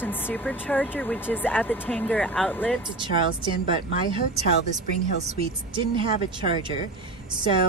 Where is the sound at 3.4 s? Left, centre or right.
Right.